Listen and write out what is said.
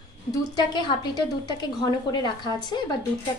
দুধটাকে half litre দুধটাকে ঘন করে রাখা আছে। এবার দুধটাকে